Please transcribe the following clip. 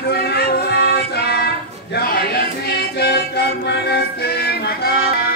జాయసి చేత్ కర్మణస్తే మతా.